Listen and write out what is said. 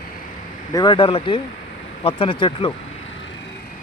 డివైడర్లకి పచ్చని చెట్లు.